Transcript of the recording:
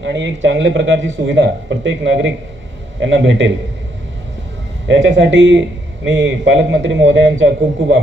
आणि एक चांगल्या प्रकारची सुविधा प्रत्येक नागरिक यांना भेटेल. याच्यासाठी मी पालकमंत्री महोदयांचा खूप खूप.